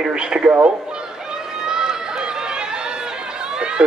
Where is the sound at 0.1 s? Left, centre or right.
Right.